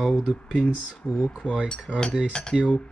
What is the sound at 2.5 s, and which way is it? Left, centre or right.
Speech, centre.